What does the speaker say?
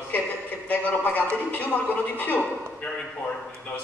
Che vengono pagate di più valgono di più. Very important in those.